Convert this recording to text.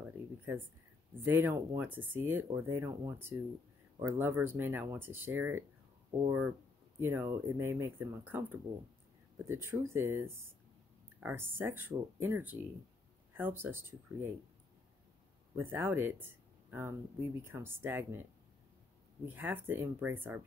Because they don't want to see it, or they don't want to, or lovers may not want to share it, or, you know, it may make them uncomfortable. But the truth is, our sexual energy helps us to create. Without it, we become stagnant. We have to embrace our